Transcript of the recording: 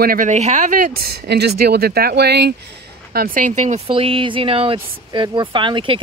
Whenever they have it and just deal with it that way. Same thing with fleas, you know, we're finally kicking.